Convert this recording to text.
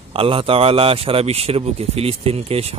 আল্লাহ তাআলা সারা বিশ্বের বুকে ফিলিস্তিনকে।